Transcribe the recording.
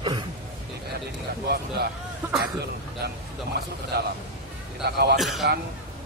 DPRD tingkat 2 sudah hadir dan sudah masuk ke dalam. Kita khawatirkan.